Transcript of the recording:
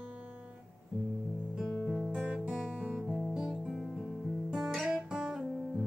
(no speech)